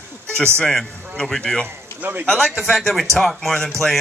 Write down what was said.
Just saying, no big deal. I like the fact that we talk more than play.